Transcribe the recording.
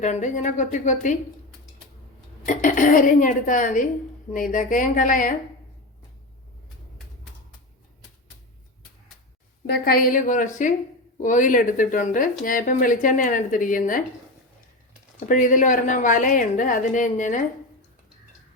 ഇങ്ങനെ കൊത്തി കൊത്തി അരിഞ്ഞെടുത്താൽ മതി. പിന്നെ ഇതൊക്കെ ഞാൻ കളയാം. എന്റെ കയ്യിൽ കുറച്ച് ഓയിലെടുത്തിട്ടുണ്ട്. ഞാനിപ്പം വെളിച്ചെണ്ണയാണ് എടുത്തിരിക്കുന്നത്. അപ്പോൾ ഇതിലൊരെണ്ണം വലയുണ്ട്, അതിനെ ഇങ്ങനെ.